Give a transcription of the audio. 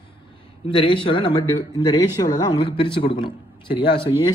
இந்த ரேஷியோவில் தான் அவங்களுக்கு பிரித்து கொடுக்கணும், சரியா? ஸோ ஏ.